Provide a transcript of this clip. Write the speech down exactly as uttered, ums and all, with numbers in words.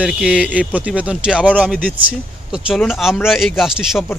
এই প্রতিবেদনটি আবারও আমি দিচ্ছি। তো চলুন আমরা এই গাছটি সম্পর্কে।